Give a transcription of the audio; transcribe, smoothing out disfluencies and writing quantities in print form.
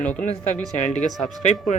নতুন এসে থাকলে চ্যানেলটিকে সাবস্ক্রাইব করে।